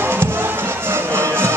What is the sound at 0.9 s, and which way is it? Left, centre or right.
Music, right.